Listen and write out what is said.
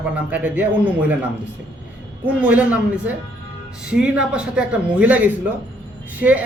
আপার নাম কাটে দিয়ে অন্য মহিলার নাম দিছে। কোন মহিলার নাম নিছে? শিরিন আপার সাথে একটা মহিলা গেছিল, সে।